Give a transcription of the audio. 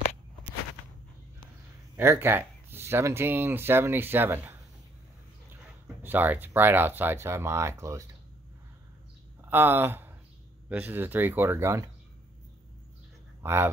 Airkat 1777. Sorry, it's bright outside, so I have my eye closed. This is a 3/4 gun. I have